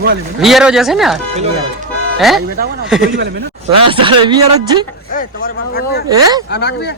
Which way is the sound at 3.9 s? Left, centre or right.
Centre.